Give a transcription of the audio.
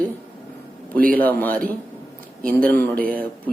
புலிகளாக மாறி இந்திரனுடைய.